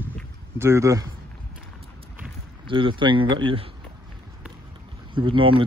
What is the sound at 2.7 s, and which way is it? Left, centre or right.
A man's voice, centre.